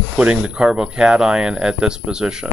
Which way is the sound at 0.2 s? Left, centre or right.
Centre.